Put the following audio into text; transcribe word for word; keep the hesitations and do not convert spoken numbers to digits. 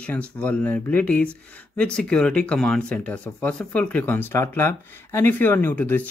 Vulnerabilities with Security Command Center. So first of all, click on Start Lab, and if you are new to this